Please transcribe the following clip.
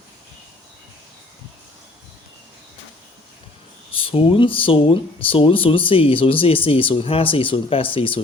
00004 044 054 084